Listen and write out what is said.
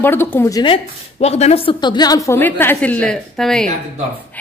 برضو الكومودينات واخده نفس التضليعه الفوميه بتاعت تمام. بتاعت الظرف.